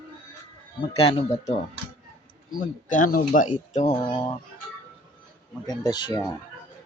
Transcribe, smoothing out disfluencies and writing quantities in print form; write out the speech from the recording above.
Magkano ba to? Magkano ba ito? Maganda siya.